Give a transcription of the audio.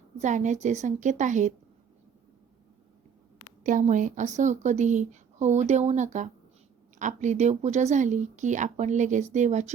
जाण्याचे संकेत आहेत. त्यामुळे असं कधीही होऊ देऊ नका. आपली देवपूजा झाली की आपण लगेच देवाची.